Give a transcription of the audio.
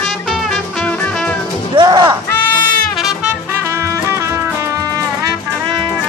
Yeah!